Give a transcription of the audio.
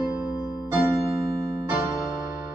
(no speech)